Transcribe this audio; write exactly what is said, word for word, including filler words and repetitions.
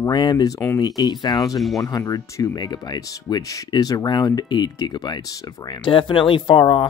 RAM is only eight thousand one hundred two megabytes, which is around eight gigabytes of RAM. Definitely far off.